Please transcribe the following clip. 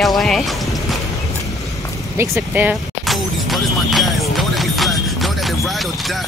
हुआ है, देख सकते हैं।